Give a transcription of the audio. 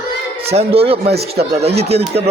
Sende o yok mu eski kitaplardan? Git yeni kitaplar.